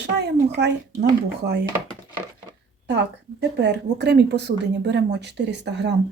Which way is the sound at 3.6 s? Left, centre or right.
Right.